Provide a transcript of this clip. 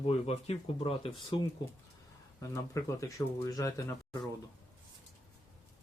В автівку брати, в сумку, наприклад, якщо ви виїжджаєте на природу.